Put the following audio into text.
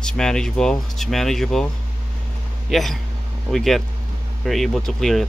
It's manageable. It's manageable. Yeah, we're able to clear it.